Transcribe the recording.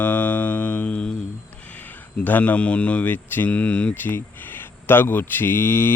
ధనమును వెచ్చించి తగు.